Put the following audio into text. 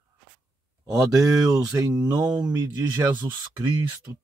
Ó Deus, em nome de Jesus Cristo,